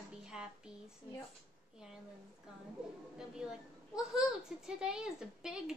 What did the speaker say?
Be happy since the island's gone. I'm gonna be like, woohoo! Today is a big